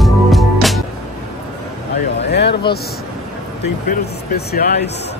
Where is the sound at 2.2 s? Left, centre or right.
Left.